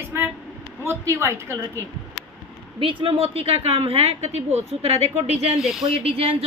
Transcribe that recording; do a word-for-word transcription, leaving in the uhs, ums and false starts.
इसमें मोती white colour के बीच में मोती का काम है, कति बहुत सुथरा। देखो डिजाइन देखो, ये डिजाइन।